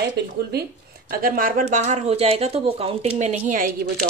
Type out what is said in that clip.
बिल्कुल भी। अगर मार्बल बाहर हो जाएगा तो वो काउंटिंग में नहीं आएगी वो।